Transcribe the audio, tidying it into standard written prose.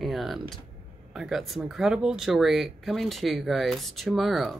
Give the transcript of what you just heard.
And I got some incredible jewelry coming to you guys tomorrow.